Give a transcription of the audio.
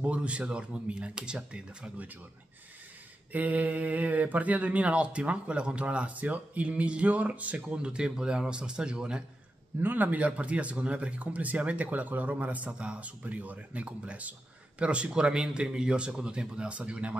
Borussia Dortmund-Milan che ci attende fra 2 giorni. E partita del Milan ottima, quella contro la Lazio, il miglior secondo tempo della nostra stagione, non la miglior partita secondo me perché complessivamente quella con la Roma era stata superiore nel complesso, però sicuramente il miglior secondo tempo della stagione.